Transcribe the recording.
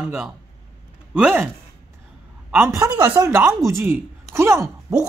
거야. 왜? 안 파니까 쌀 나은 거지. 그냥 못.